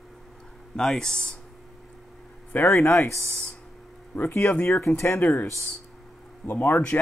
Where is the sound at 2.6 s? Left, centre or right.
Left.